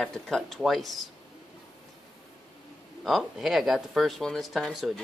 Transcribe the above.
Have to cut twice. Oh, hey, I got the first one this time, so it